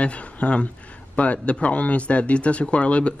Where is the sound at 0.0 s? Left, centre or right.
Left.